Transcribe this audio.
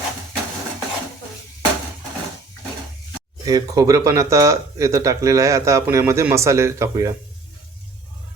हे खोबरं पण आता इथं टाकलेलं आहे. आता आपण यामध्ये मसाले टाकूया.